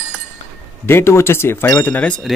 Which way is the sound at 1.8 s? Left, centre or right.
Centre.